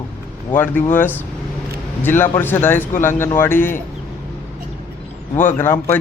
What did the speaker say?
वाढदिवस जिल्हा परिषद हायस्कूल, अंगणवाडी व ग्रामपंचायत.